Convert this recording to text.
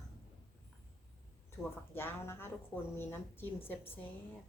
ถั่วฝักยาวนะคะ ทุกคนมีน้ำจิ้มแซ่บๆ